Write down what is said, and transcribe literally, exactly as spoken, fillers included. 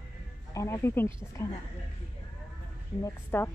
And everything's just kind of mixed up.